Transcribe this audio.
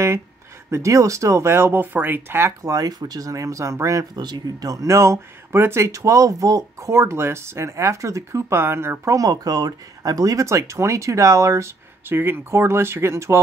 The deal is still available for a Tacklife, which is an Amazon brand for those of you who don't know, but it's a 12-volt cordless, and after the coupon or promo code, I believe it's like $22. So you're getting cordless, you're getting 12